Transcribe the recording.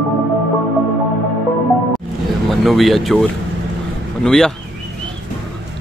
मन्नू भैया चोर, मन्नू भैया।